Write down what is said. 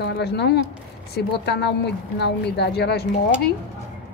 Então elas não, se botar na umidade, elas morrem.